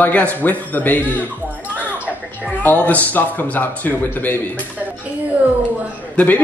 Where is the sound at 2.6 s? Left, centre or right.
Left.